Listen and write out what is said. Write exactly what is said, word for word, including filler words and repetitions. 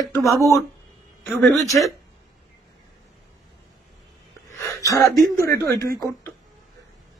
একটু ভাবুন, কেউ ভেবেছেন? সারাদিন ধরে টই টই করতো।